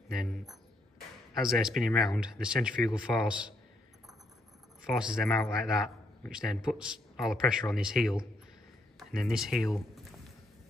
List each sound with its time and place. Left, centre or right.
0.1 s a man's voice: centre
4.9 s a man's voice: centre
9.1 s a man's voice: centre